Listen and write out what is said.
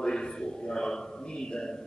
Szolgálat minden.